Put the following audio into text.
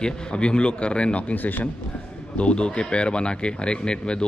अभी हम लोग कर रहे हैं नॉकिंग सेशन, दो दो के पेयर बना के हर एक नेट में दो।